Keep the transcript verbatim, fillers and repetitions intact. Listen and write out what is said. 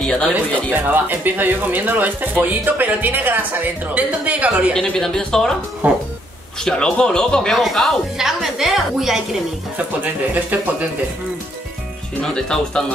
Dale bollería. Venga, va. Empiezo yo comiéndolo este. Pollito, pero tiene grasa dentro. Dentro tiene calorías. ¿Quién empieza? ¿Empiezas tú ahora? Oh. Hostia, loco, loco, qué bocado. Se la come entero. Uy, hay cremita. Este es potente, este es potente. Mm. Si no, te está gustando.